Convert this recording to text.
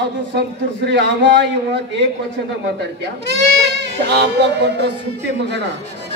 ಅದು ಸಂತುರ್ಸ್ರಿ ಅವ ಇವ ಏಕ್ ವಚನದಾಗ ಮಾತಾಡ್ತೀಯ? ಶಾಪ ಕೊಟ್ರ ಸುಟ್ಟಿ ಮಗನ.